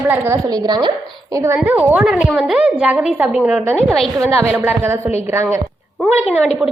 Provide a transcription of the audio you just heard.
இருக்கதா சொல்லிக்கிறாங்க. இது வந்து ஓனர் நேம் வந்து ஜெகதீஷ் அப்படிங்கிறவர் வந்து இந்த வெஹிக்கிள் வந்து அவைலபிளாக இருக்கதா சொல்லிக்கிறாங்க. உங்களுக்கு இந்த வண்டி.